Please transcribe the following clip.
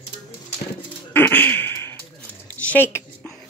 Shake.